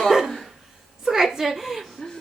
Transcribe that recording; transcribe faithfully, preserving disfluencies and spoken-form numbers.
Słuchajcie,